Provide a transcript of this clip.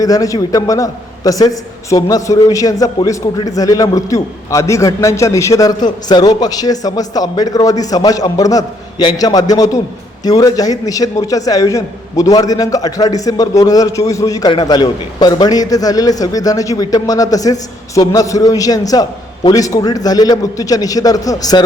संविधानाची विटंबना तसेच सोमनाथ सूर्यवंशी यांचा पोलीस कोठडीत झालेला मृत्यू आदी घटनांच्या निषेधार्थ सर्वपक्षीय समस्त आंबेडकरवादी समाज अंबरनाथ यांच्या माध्यमातून तीव्र जाहीर निषेध मोर्चाचे आयोजन बुधवार दिनांक 18 डिसेंबर 2024 रोजी करण्यात आले होते. परभणी येथे झालेले संविधानाची विटंबना तसेच सोमनाथ सूर्यवंशी यांचा पोलीस कोठडीत झालेल्या मृत्यूच्या निषेधार्थ.